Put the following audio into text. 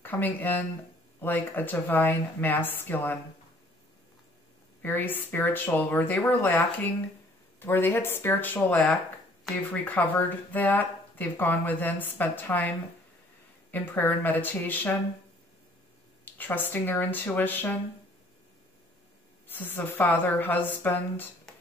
Coming in like a divine masculine. Very spiritual. Where they were lacking, where they had spiritual lack, they've recovered that. They've gone within, spent time in prayer and meditation, trusting their intuition. This is a father, husband.